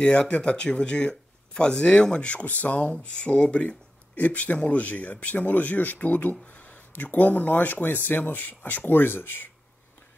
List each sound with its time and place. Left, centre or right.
0.0 s speech: left
2.4 s speech: left